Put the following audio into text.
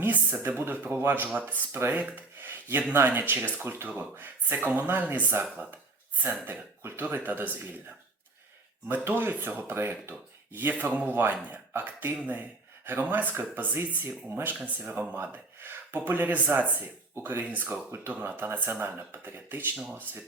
Місце, де буде впроваджуватись проєкт «Єднання через культуру», це комунальний заклад Центр культури та дозвілля. Метою цього проєкту є формування активної громадської позиції у мешканців громади, популяризації українського культурного та національно-патріотичного.